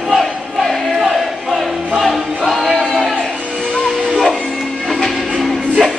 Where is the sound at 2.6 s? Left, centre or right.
Centre.